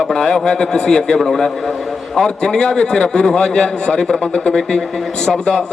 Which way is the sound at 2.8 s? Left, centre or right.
Left.